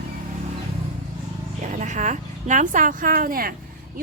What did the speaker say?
เดี๋ยวนะคะ น้ำซาวข้าวเนี่ย